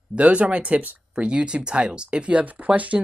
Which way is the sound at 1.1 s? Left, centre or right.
Right.